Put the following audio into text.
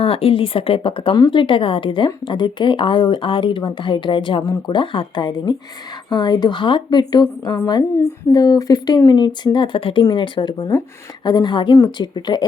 ಇಲ್ಲಿ ಸಕ್ಕರೆ ಪಾಕ ಕಂಪ್ಲೀಟಾಗಿ ಆರಿದೆ. ಅದಕ್ಕೆ ಆರಿರುವಂತಹ ಡ್ರೈ ಜಾಮೂನ್ ಕೂಡ ಹಾಕ್ತಾಯಿದ್ದೀನಿ. ಇದು ಹಾಕಿಬಿಟ್ಟು ಒಂದು 15 ಮಿನಿಟ್ಸಿಂದ ಅಥವಾ 30 ಮಿನಿಟ್ಸ್ವರೆಗೂ ಅದನ್ನು ಹಾಗೆ ಮುಚ್ಚಿಟ್ಬಿಟ್ರೆ.